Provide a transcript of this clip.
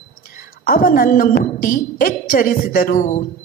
ಅವನನ್ನು ಮುಟ್ಟಿ ಎಚ್ಚರಿಸಿದರು.